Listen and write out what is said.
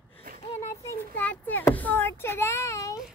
And I think that's it for today.